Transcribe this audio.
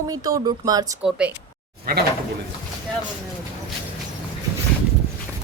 নিয়মিত route march করবে। Madam, একটু বলে দিন।